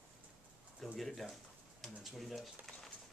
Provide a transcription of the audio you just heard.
Go get it done. And that's what he does.